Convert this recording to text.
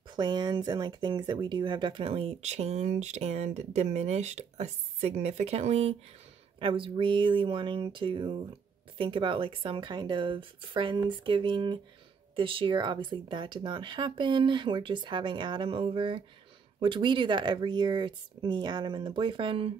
Plans and like things that we do have definitely changed and diminished significantly. I was really wanting to think about like some kind of Friendsgiving this year. Obviously that did not happen. We're just having Adam over, which we do that every year. It's me, Adam, and the boyfriend.